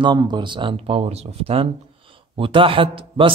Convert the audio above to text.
Numbers and powers of 10، وتحت بس.